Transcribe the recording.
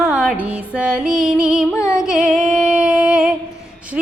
ಮಾಡಿಸಲಿ ನಿಮಗೆ.